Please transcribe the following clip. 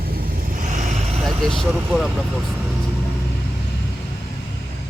প্রায় 150-র উপর আমরা ফোর্স নিয়েছি।